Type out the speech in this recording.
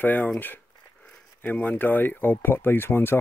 Found, and one day I'll pot these ones up.